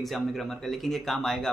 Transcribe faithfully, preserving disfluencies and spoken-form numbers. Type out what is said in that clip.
Exam में grammar का, लेकिन ये काम आएगा।